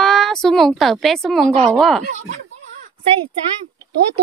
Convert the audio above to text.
Xuab moos tawm 3 xuab moos nkaus as.